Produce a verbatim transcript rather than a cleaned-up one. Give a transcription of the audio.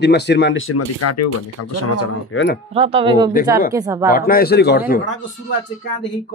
दिनमा श्रीमानले श्रीमती काट्यो भन्ने खालको समाचार आउँथ्यो होइन। र तपाईँको विचार के छ? घटना यसरी घट्थ्यो। झगडाको सुरुवात चाहिँ कहाँदेखि?